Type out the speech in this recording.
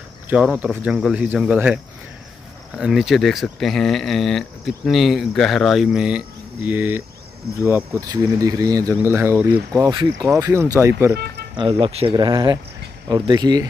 चारों तरफ जंगल ही जंगल है। नीचे देख सकते हैं कितनी गहराई में ये जो आपको तस्वीरें दिख रही हैं जंगल है और ये काफ़ी काफ़ी ऊंचाई पर लाक्षागृह है। और देखिए।